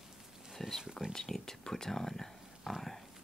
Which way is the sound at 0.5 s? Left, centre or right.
Centre.